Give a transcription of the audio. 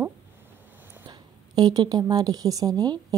এইটো টেমা দেখিছেনে?